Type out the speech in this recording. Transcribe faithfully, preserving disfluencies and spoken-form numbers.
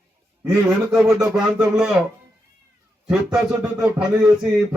ఈ వెనుకబడ్డ ప్రాంతంలో చిత్తశుద్ధితో పనిచేసి.